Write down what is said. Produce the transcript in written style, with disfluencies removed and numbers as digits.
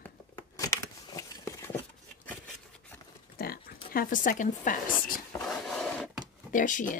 That, half a second fast. There she